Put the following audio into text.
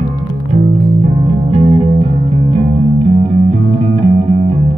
(no speech)